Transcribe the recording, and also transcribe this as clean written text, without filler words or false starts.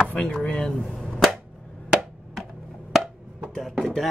Finger in. Da, da, da.